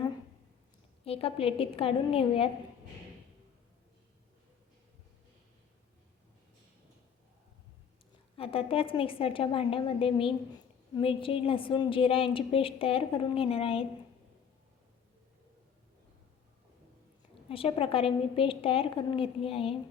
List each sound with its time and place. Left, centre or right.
1.0 s a woman's voice: left
8.4 s a woman's voice: left
17.5 s a woman's voice: left